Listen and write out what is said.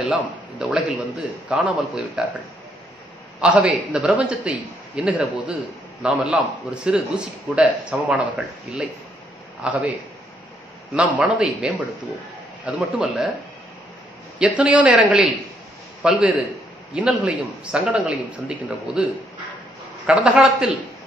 எல்லாம் இந்த உலகில் வந்து காணாமல் போய்விட்டார்கள். ஆகவே இந்த பிரபஞ்சத்தை எண்ணுகிற போது நாம் எல்லாம் ஒரு சிறு தூசிக்கு கூட சமமானவர்கள் இல்லை. ஆகவே நம் மனதை மேம்படுத்துவோம். அது மட்டுமல்ல, எத்தனையோ நேரங்களில் பல்வேறு இன்னல்களையும் சங்கடங்களையும் சந்திக்கின்ற போது கடந்த காலத்தில்